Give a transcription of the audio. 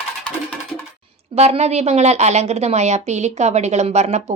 വർണ്ണദീപങ്ങളാൽ അലങ്കൃതമായ പീലിക്കാവടികളും വർണ്ണപ്പൂ.